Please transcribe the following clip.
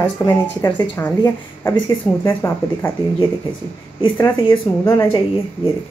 इसको मैंने अच्छी तरह से छान लिया। अब इसकी स्मूथनेस मैं आपको दिखाती हूँ। ये देखें जी, इस तरह से ये स्मूथ होना चाहिए। ये देखें।